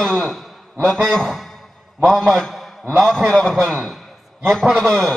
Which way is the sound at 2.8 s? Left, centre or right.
Right.